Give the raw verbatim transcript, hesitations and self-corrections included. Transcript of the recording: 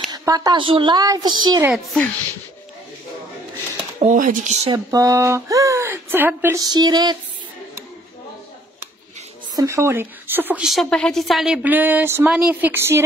Partagez live الشيرات. أو هذيك الشابة تهبل الشيرات، سمحولي. شوفوا كي شابه هذه تاع les blushs، magnifique شيرات.